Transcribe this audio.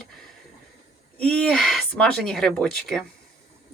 І смажені грибочки.